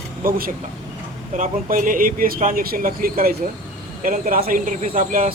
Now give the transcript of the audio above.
बघू शकता. तर आपण पहिले APS ट्रान्झॅक्शनला क्लिक करायचं. त्यानंतर असा इंटरफेस आपल्या.